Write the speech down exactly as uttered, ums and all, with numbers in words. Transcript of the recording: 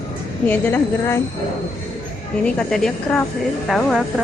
Ini ajalah gerai. Ini kata dia craft, eh, tahu lah craft.